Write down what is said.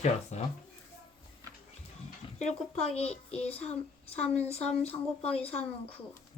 어떻게 알았어요? 1 곱하기 2, 3, 3은 3, 3 곱하기 3은 9.